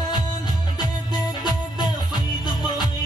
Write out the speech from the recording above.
De de de de.